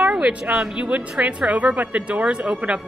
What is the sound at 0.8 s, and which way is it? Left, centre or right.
A woman's voice, right.